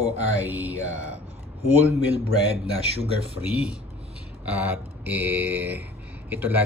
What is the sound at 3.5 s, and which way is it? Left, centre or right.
Speech, centre.